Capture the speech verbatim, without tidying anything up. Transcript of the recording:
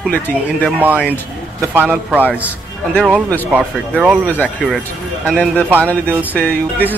Calculating in their mind the final price, and they're always perfect, they're always accurate. And then they finally they'll say, this is